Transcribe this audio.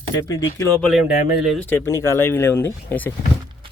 Stepney dicky లోపల ఏం damage లేదు. స్టెప్ని అలాయ్ వీలే ఉంది. వేసే.